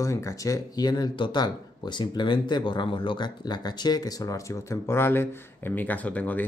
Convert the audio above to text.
En caché y en el total. Pues simplemente borramos la caché, que son los archivos temporales. En mi caso tengo 10.